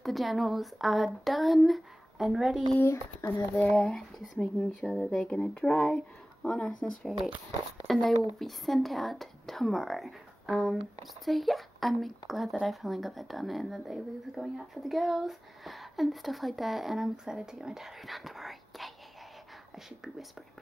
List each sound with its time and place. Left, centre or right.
0.0 s a woman's voice: centre
2.9 s speech: left
3.6 s speech: centre
5.7 s speech: left
7.8 s a woman's voice: centre